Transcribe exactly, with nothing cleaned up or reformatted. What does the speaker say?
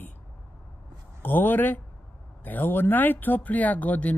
Govore da je ovo najtoplija godina.